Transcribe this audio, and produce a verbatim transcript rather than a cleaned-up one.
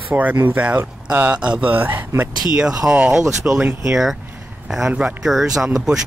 Before I move out uh, of uh, Mattia Hall, this building here on Rutgers on the Bush.